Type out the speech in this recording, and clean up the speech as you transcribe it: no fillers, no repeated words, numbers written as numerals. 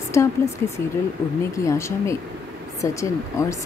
Star plus के serial उड़ने की आशा में सचिन और।